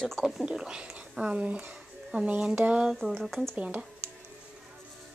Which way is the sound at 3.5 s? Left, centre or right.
Right.